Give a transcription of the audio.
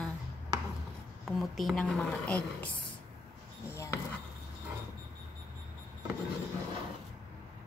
Pumuti ng mga eggs. Ayan.